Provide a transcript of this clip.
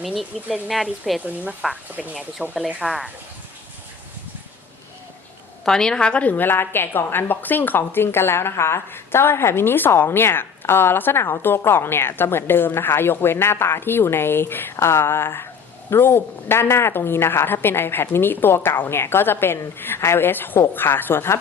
Mini with Retina Display ตัวนี้มาฝากจะเป็นยังไงไปชมกันเลยค่ะ ตอนนี้นะคะก็ถึงเวลาแกะกล่อง unboxing ของจริงกันแล้วนะคะ เจ้า iPad mini 2 เนี่ยลักษณะของตัวกล่องเนี่ยจะเหมือนเดิมนะคะ ยกเว้นหน้าตาที่อยู่ใน รูปด้านหน้าตรงนี้นะคะ ถ้าเป็น iPad mini ตัวเก่าเนี่ยก็จะเป็น iOS 6 ค่ะ ส่วนถ้า